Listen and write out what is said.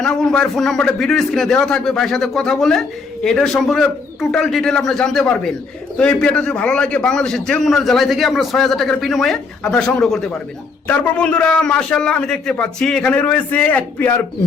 এনামুল ভাইয়ের ফোন নাম্বারটা ভিডিও স্ক্রিনে দেওয়া থাকবে, ভাইয়ের সাথে কথা বলে এটার সম্পর্কে টোটাল ডিটেল আপনারা জানতে পারবেন। তো এই পেয়ারটা যদি ভালো লাগে, বাংলাদেশের যে কোনো জেলায় থেকে আপনারা 6000 টাকার বিনিময়ে আপনারা সংগ্রহ করতে পারবেন। তারপর বন্ধুরা মাশাআল্লাহ আমি দেখতে পাচ্ছি এখানে রয়েছে এক পেয়ার।